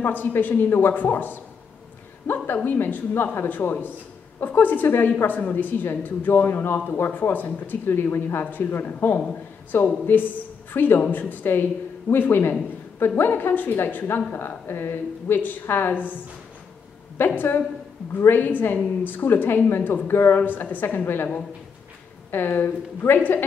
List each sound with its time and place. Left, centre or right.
0.0 s a woman's voice: left
7.8 s a woman's voice: left
8.5 s a woman's voice: left
17.4 s a woman's voice: left
22.3 s a woman's voice: left